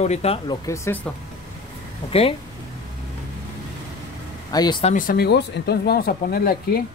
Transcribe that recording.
Ahorita lo que es esto, ¿ok? Ahí está, mis amigos. Entonces vamos a ponerle aquí.